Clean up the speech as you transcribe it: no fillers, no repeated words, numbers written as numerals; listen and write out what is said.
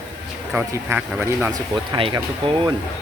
เข้าที่พักนะวันนี้นอนสุโขทัยครับทุกคน